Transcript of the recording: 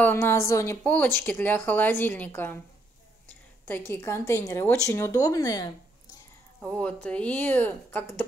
На Озоне полочки для холодильника. Такие контейнеры очень удобные. Вот, и как